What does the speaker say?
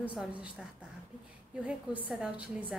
Dos Olhos Startup e o recurso será utilizado.